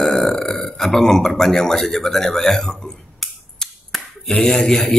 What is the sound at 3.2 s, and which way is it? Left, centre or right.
Finger snapping, centre.